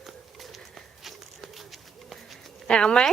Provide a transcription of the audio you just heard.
หนาวไหม